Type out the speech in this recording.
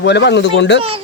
പോലെ വന്നതുകൊണ്ട്.